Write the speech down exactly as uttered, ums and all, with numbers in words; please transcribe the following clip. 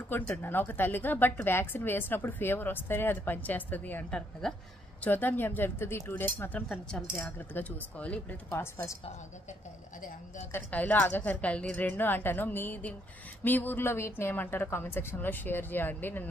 అనుకుంటున్నాను ఒక తల్లిగా. బట్ వ్యాక్సిన్ వేసినప్పుడు ఫీవర్ వస్తేనే అది పనిచేస్తుంది అంటారు కదా, చూద్దాం ఏం జరుగుతుంది. ఈ టూ డేస్ మాత్రం తను చాలా జాగ్రత్తగా చూసుకోవాలి. ఇప్పుడైతే ఫాస్ట్ ఫాస్ట్గా ఆగాకరకాయలు, అదే అంగాకరకాయలు ఆగాకరకాయలు రెండు అంటాను. మీది మీ ఊర్లో వీటిని ఏమంటారో కామెంట్ సెక్షన్లో షేర్ చేయండి. నేను.